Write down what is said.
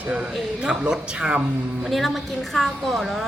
เอเนาะ ขับรถช วันนี้เรามากินข้าวก่อนแล้ว